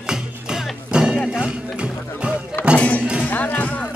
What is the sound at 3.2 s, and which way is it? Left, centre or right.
Cowbell, left.